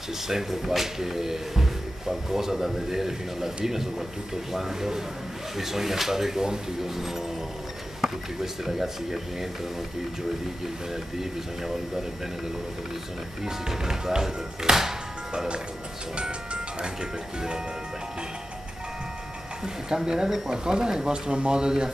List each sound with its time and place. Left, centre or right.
0.3 s speech: centre
13.5 s speech: centre
16.2 s speech: right
19.9 s speech: right
20.2 s speech: centre
20.5 s speech: centre